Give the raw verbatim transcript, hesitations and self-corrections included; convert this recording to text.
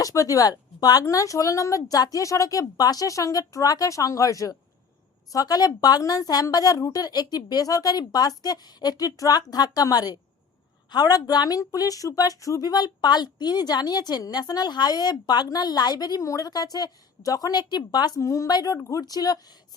বৃহস্পতিবার বাগনান ষোলো নম্বর জাতীয় সড়কে বাসের সঙ্গে ট্রাকের সংঘর্ষ। সকালে বাগনান শ্যামবাজার রুটের একটি বেসরকারি বাসকে একটি ট্রাক ধাক্কা মারে। হাওড়া গ্রামীণ পুলিশ সুপার সুবিমল পাল তিনি জানিয়েছেন, national highway Bagnan library মোড়ের কাছে যখন একটি বাস মুম্বাই রোড ঘুরছিল।